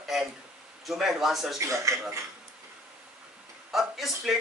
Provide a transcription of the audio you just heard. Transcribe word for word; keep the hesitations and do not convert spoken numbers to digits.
And, जो मैं advance search की बात कर रहा था। अब इस प्लेट।